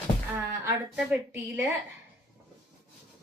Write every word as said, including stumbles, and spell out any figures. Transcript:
ആ, അടുത്ത പെട്ടിയില്.